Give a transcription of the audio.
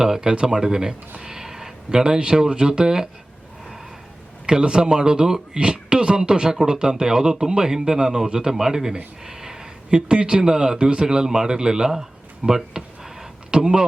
ಕೆಲಸ ಮಾಡಿದ್ದೀನಿ. ಗಣೇಶ್ ಅವ್ರ ಜೊತೆ ಕೆಲಸ ಮಾಡೋದು ಇಷ್ಟು ಸಂತೋಷ ಕೊಡುತ್ತೆ ಅಂತ ಯಾವುದೋ ತುಂಬ ಹಿಂದೆ ನಾನು ಅವ್ರ ಜೊತೆ ಮಾಡಿದ್ದೀನಿ. ಇತ್ತೀಚಿನ ದಿವಸಗಳಲ್ಲಿ ಮಾಡಿರಲಿಲ್ಲ. ಬಟ್ ತುಂಬ.